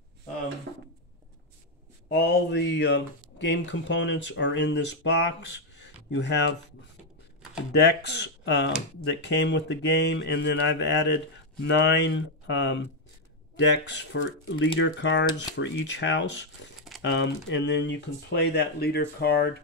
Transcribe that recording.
All the game components are in this box. You have the decks that came with the game, and then I've added 9 decks for leader cards for each house. And then you can play that leader card.